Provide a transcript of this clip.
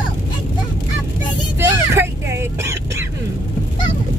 Still a great day.